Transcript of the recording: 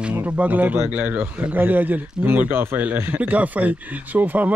Moto backlight. Moto backlight o. Donc ali ye a je le. Moolu ka a fayi le. Ka a fayi. So faama.